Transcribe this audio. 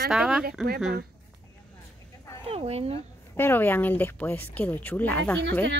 Estaba. Después, está bueno. Pero vean el después, quedó chulada, ¿ve?